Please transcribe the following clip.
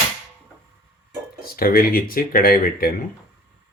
Stove వెలిగించి కడాయి పెట్టాను.